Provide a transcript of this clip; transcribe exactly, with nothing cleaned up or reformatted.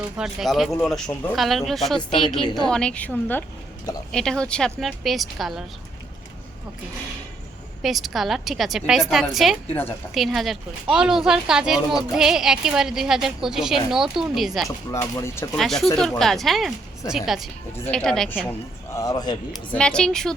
Over দেখেন। কালারগুলো অনেক সুন্দর। কালারগুলো সত্যিই কিন্তু অনেক সুন্দর। কালার। এটা হচ্ছে আপনার paste colour. Okay, paste colour, ঠিক আছে। প্রাইস থাকছে তিন হাজার টাকা। তিন হাজার করে। অল ওভার কাজের All over মধ্যে একেবারে দুই হাজার পঁচিশের হ্যাঁ। নতুন ডিজাইন। সব লাভ মানে ইচ্ছা করলে back side এ আর সুতোর কাজ, পরা যাবে। হ্যাঁ, ঠিক আছে। এই ডিজাইনটা এটা দেখেন। আরো হেভি। ম্যাচিং।